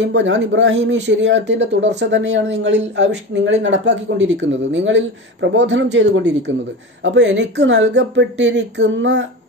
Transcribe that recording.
ഞാൻ ഇബ്രാഹിമി ശരീഅത്തിന്റെ തുടർച്ച തന്നെയാണ് നിങ്ങളിൽ നടപ്പാക്കിക്കൊണ്ടിരിക്കുന്നത്, നിങ്ങളിൽ പ്രബോധനം ചെയ്തുകൊണ്ടിരിക്കുന്നത്. അപ്പോൾ എനിക്ക് നൽകപ്പെട്ടിരിക്കുന്ന